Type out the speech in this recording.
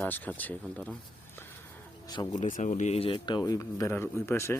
ঘাস খাচ্ছে এখন তারা সবগুলো ছাগলই। এই যে একটা ওই বেড়ার ওই পাশে।